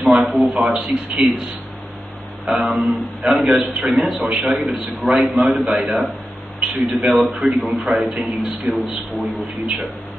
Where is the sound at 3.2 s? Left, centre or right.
Right.